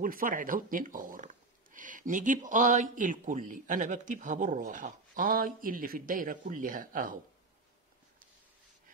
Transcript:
والفرع ده 2 R. نجيب I الكلي، أنا بكتبها بالراحة، I اللي في الدايرة كلها اهو.